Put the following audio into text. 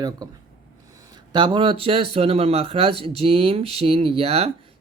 এরকম। তারপর হচ্ছে 6 নম্বর মাখরাজ জিম শিন ইয়া।